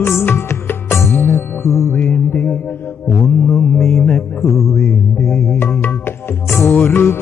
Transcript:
നിനക്കു വേണ്ടേ ഒന്നും നിനക്കു വേണ്ടേ ഒരു.